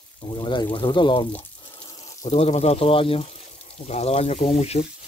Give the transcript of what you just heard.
Como que me da igual, sobre todo los olmos. Pues tengo que trasplantar todos los años, o cada 2 años como mucho.